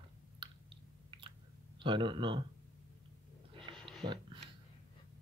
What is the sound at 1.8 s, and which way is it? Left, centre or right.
Speech, centre.